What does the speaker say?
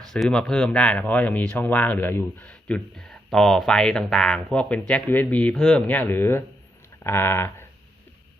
ซื้อมาเพิ่มได้นะ เพราะว่ายังมีช่องว่างเหลืออยู่จุดต่อไฟต่างๆ พวกเป็นแจ็ค USB เพิ่มเงี้ยหรือ